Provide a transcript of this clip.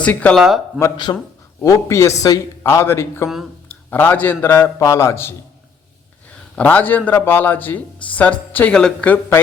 சசிகலா மற்றும் ஓபிஎஸ்ஐ ஆதரிக்கும் ராஜேந்திர பாலாஜி. ராஜேந்திர பாலாஜி சர்ச்சைகளுக்கு.